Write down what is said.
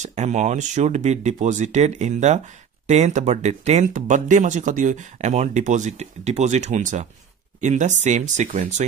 Amount should be deposited in the 10th birthday. 10th बर्थडेमा चाहिँ कति amount deposit हुन्छ in the same sequence. So.